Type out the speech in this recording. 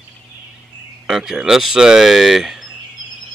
Okay, let's say.